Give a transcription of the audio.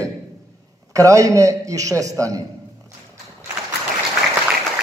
Krajine i Šestani.